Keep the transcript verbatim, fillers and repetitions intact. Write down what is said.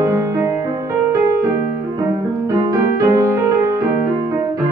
(no speech)